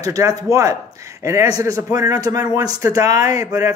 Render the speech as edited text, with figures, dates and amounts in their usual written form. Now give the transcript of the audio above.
After death, what? And as it is appointed unto men once to die, but after